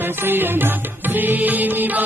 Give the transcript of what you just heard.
Shayana Srinivasa.